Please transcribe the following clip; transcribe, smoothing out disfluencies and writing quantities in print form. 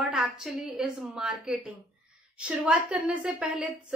What actually is marketing. शुरुआत करने से पहले